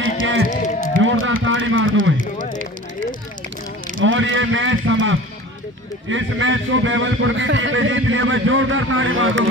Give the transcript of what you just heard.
जोरदार ताली मार दो भाई। और ये मैच समाप्त। इस मैच को बेवलपुर की टीम ने जीत लिया भाई, जोरदार ताली मार दो।